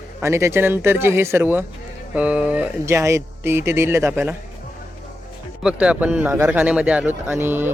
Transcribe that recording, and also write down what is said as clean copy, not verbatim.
आणि त्याच्यानंतर जे हे सर्व जे आहेत ते इथे दिलेले आहेत आपल्याला. बघतोय आपण नागारखान्यामध्ये आलोत आणि.